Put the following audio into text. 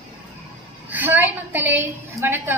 Hi மக்களே, வணக்கம்.